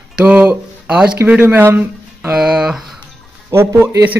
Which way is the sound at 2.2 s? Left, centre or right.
Centre.